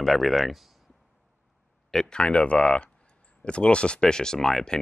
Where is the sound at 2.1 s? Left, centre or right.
Left.